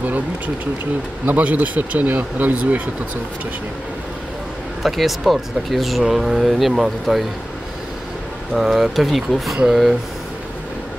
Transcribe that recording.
Robi, czy na bazie doświadczenia realizuje się to, co wcześniej? Taki jest sport, taki jest żużel. Nie ma tutaj pewników.